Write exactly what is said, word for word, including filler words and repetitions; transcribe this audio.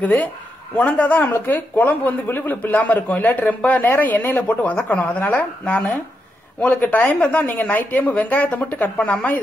இருக்குது. உணர்ந்தாதான் நம்மளுக்கு குழம்பு வந்து விழுவிழுப்பு இல்லாமல் இருக்கும். இல்லாட்டி ரொம்ப நேரம் எண்ணெயில் போட்டு வதக்கணும். அதனால் நான் உங்களுக்கு டைம் தான் நீங்கள் நைட் டைம் வெங்காயத்தை மட்டும் கட் பண்ணாமல்.